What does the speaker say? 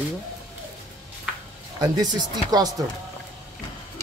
And this is tea custard.